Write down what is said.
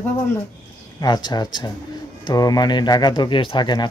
পাবো আমরা। আচ্ছা আচ্ছা, তো মানে ঢাকা তো কেউ থাকে না।